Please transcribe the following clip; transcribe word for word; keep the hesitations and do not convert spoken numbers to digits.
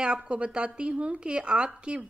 आपको बताती हूँ कि आपके।